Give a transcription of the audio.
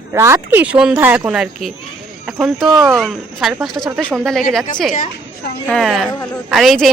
রাত কি সন্ধ্যা এখন আর কি, এখন তো 5:30 ছটাতে সন্ধ্যা লেগে যাচ্ছে। হ্যাঁ, আর এই যে।